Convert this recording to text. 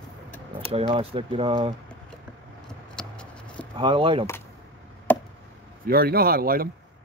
I'll show you how I stick it, how to light them. If you already know how to light them,